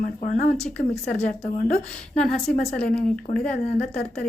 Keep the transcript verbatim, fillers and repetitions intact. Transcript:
ಮಾಡ್ಕೊಳ್ಳೋಣ. ಒಂದು ಚಿಕ್ಕ ಮಿಕ್ಸರ್ ಜಾರ್ ತೊಗೊಂಡು ನಾನು ಹಸಿ ಮಸಾಲೆ ಏನೇನು ಇಟ್ಕೊಂಡಿದ್ದೆ ಅದನ್ನೆಲ್ಲ ತರ್ತರಿ.